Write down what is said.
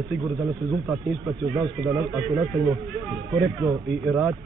Sigurno da nas rezultat nije ispratio, znali smo da ako nastavimo korektno i raditi.